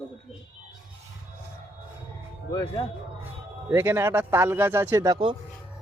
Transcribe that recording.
এখানে একটা তাল গাছ আছে দেখো।